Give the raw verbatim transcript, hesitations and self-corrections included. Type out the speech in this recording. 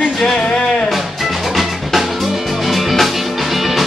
Yeah.